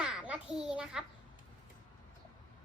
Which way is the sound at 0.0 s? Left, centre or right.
Centre.